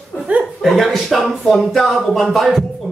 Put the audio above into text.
Ja, ich stamm von da, wo man Waldhof und